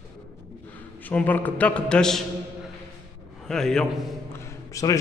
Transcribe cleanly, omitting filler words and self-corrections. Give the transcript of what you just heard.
Chambre قدا قداش، ها هي.